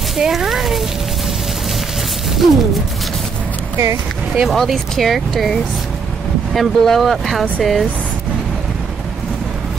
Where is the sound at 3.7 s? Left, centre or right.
Right.